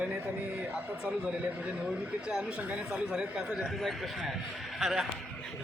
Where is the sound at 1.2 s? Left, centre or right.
Centre.